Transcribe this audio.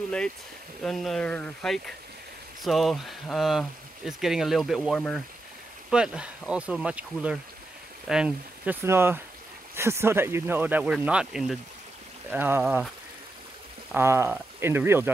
Late on our hike, so it's getting a little bit warmer, but also much cooler. And just so that you know that we're not in the real